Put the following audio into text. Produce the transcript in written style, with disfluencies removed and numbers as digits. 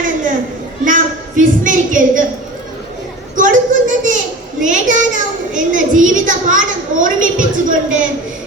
നാം വിസ്മരിക്കരുത്. കൊടുക്കുന്നതേ നേടാനാവൂ എന്ന ജീവിത പാഠം ഓർമ്മിപ്പിച്ചുകൊണ്ട്.